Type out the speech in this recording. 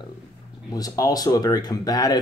Was also a very combative.